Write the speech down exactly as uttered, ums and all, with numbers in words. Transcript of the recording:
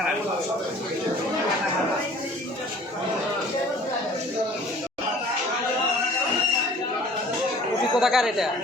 Copy কোথাকার এটা?